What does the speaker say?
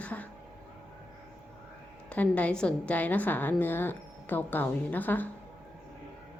ค่ะ ท่านใดสนใจนะคะ เนื้อเก่าๆอยู่นะคะ